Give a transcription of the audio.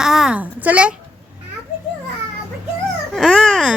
சொல்லு. ஆ.